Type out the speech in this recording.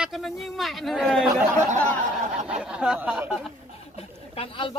Kena nyimak nih. Kan.